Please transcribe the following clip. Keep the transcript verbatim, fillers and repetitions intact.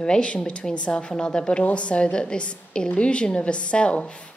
Between self and other, but also that this illusion of a self.